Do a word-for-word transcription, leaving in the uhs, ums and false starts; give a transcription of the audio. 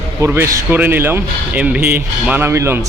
প্রবেশ করে নিলাম এমভি মানামি লঞ্চ।